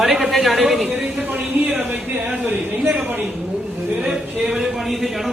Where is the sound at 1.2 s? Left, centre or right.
Right.